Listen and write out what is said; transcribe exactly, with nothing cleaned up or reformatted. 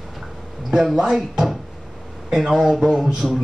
Delight in all those who